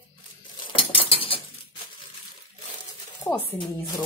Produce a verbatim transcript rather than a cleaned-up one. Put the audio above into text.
Коси мені зроблять.